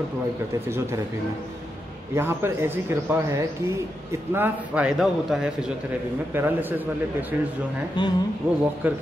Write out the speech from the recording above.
Provide करते हैं physiotherapy में। यहाँ पर ऐसी कृपा है कि इतना फ़ायदा होता है फिजियोथेरेपी में, पैरालिसिस वाले पेशेंट्स जो हैं वो वॉक करके।